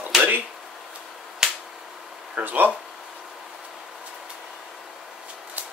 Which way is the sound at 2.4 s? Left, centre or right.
Right.